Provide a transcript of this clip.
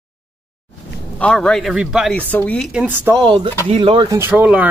All right, everybody, so we installed the lower control arm.